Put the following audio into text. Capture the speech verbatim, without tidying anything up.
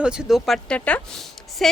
হচ্ছে দোপাট্টাটা।